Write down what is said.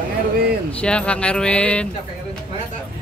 Erwin. Siang Kang Erwin.